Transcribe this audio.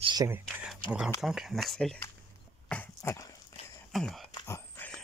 Chez mon grand-oncle Marcel. Alors,